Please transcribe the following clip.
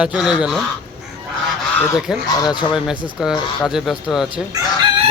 চলে গেল। এই দেখেন, তারা সবাই মেসেজ করার কাজে ব্যস্ত আছে।